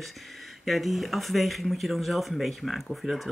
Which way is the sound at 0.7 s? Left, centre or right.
Centre.